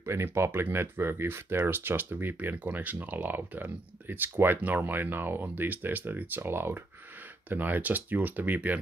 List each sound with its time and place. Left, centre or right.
0.0 s speech: right